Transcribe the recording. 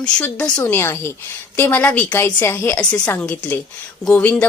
शुद्ध सोने आहे, ते मला विकायचे आहे असे सांगितले. गोविंद.